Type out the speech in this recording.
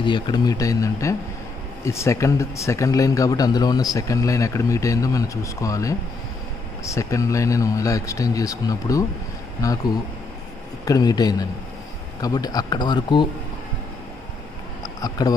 ఇది ఎక్కడ మీట్ అయిందంటే ఇది సెకండ్ లైన్ కాబట్టి అందులో ఉన్న సెకండ్ లైన్ ఎక్కడ మీట్ అయిందో మనం చూసుకోవాలి. సెకండ్ లైన్ నేను ఇలా ఎక్స్టెండ్ చేసుకున్నప్పుడు నాకు ఇక్కడ మీట్ అయిందండి. కాబట్టి అక్కడ వరకు.